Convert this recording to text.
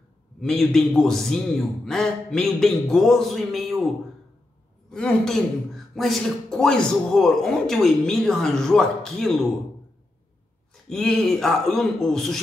Meio dengozinho, né? Meio dengoso e meio... Não tem... Mas que coisa horrorosa! Onde o Emílio arranjou aquilo? E o sushi.